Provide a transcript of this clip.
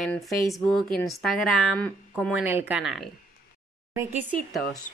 En Facebook, Instagram, como en el canal. Requisitos.